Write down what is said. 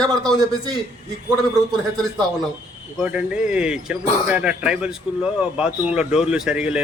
చేపడతామని చెప్పేసి ఈ కూటమి ప్రభుత్వం హెచ్చరిస్తా ఉన్నాం. ఇంకోటండి, చిలకలూరిపేట ట్రైబల్ స్కూల్లో బాత్రూంలో డోర్లు సరిగా లేవు.